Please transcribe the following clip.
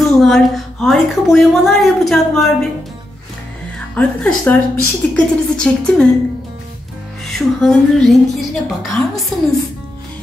Harika boyamalar yapacak Barbie. Arkadaşlar, bir şey dikkatinizi çekti mi? Şu halının renklerine bakar mısınız?